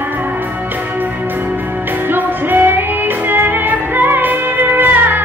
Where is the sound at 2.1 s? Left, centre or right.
Right.